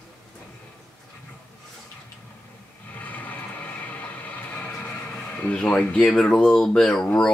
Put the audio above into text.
I just want to give it a little bit of